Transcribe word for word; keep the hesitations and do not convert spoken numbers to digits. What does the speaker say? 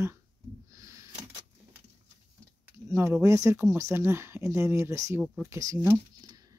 No, lo voy a hacer como está en, la, en el, mi recibo, porque si no.